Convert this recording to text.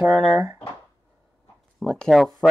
Turner, Michael.